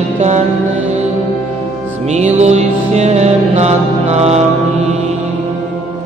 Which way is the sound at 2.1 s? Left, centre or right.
Right.